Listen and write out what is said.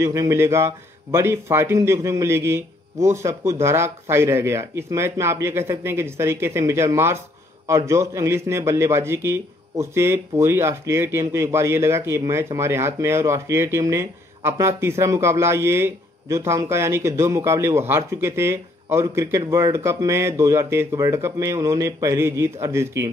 देखने को मिलेगा, बड़ी फाइटिंग देखने को मिलेगी, वो सब कुछ धराशायी रह गया। इस मैच में आप ये कह सकते हैं कि जिस तरीके से मिचेल मार्श और जोश इंग्लिस ने बल्लेबाजी की, उससे पूरी ऑस्ट्रेलिया टीम को एक बार ये लगा कि ये मैच हमारे हाथ में है। और ऑस्ट्रेलिया टीम ने अपना तीसरा मुकाबला ये जो था उनका, यानी कि दो मुकाबले वो हार चुके थे और cricket world cup में 2023 के वर्ल्ड कप में उन्होंने पहली जीत अर्जित की।